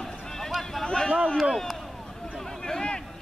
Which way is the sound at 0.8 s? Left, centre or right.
Left.